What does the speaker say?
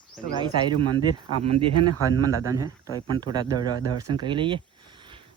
તો ગાઈસ, આવી રહ્યું મંદિર. આ મંદિર છે ને હનુમાન દાદાનું છે, તો એ પણ થોડા દર્શન કરી લઈએ.